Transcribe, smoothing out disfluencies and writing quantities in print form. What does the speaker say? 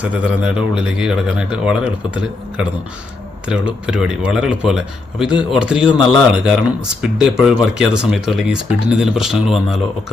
സത്യധരയുടെ ഉള്ളിലേക്ക് കിടക്കാനായിട്ട് വളരെ എളുപ്പത്തിൽ കടന്നു. ഇത്രയേ ഉള്ളൂ പരിപാടി, വളരെ എളുപ്പമല്ലേ? അപ്പോൾ ഇത് ഓർത്തിരിക്കുന്നത് നല്ലതാണ്. കാരണം സ്പിഡ് എപ്പോഴും വർക്ക് ചെയ്യാത്ത സമയത്തോ അല്ലെങ്കിൽ സ്പിഡിന് എന്തെങ്കിലും പ്രശ്നങ്ങൾ വന്നാലോ ഒക്കെ.